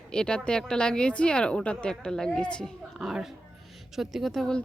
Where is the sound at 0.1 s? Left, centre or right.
Centre.